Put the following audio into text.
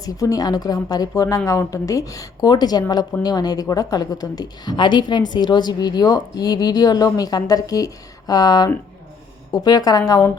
శివుని అనుగ్రహం పరిపూర్ణంగా ఉంటుంది. కోటి జన్మల పుణ్యం అనేది కూడా కలుగుతుంది. అది ఫ్రెండ్స్ ఈరోజు వీడియో. ఈ వీడియోలో మీకు అందరికీ ఉపయోగకరంగా ఉంటుంది.